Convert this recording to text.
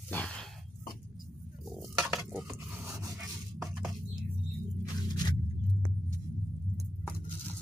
Nah, cukup.